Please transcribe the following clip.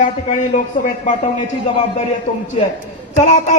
या ठिकाणी लोकसभेत पाठवण्याची जबाबदारी तुमची आहे. चला आता.